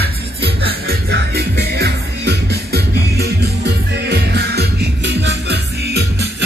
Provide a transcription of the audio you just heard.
Cuci tangan jadi kreasi, hidup sehat, lingkungan bersih.